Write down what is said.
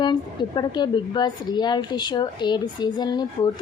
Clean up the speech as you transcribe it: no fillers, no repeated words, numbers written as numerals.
Friends, ఇప్పటికే big boss reality show 7 సీజన్ని పూర్తి.